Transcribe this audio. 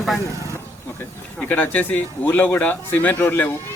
Okay, ఇక్కడ వచ్చేసి ఊర్లో కూడా సిమెంట్ రోడ్ లేవు.